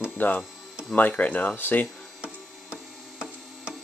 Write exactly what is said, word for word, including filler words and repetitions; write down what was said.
the mic right now. See?